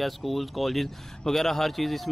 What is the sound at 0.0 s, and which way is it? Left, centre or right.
Speech, centre.